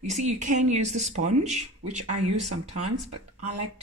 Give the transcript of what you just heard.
You see, you can use the sponge, which I use sometimes, but I like